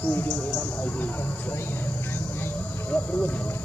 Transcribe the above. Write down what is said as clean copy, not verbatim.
គូយើងអីបានឲ្យវារាប់រួន។